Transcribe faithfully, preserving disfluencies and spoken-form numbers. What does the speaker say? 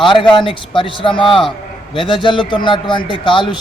Organics పరిశ్రమ వెదజల్లుతున్నటువంటి కాలుష్య.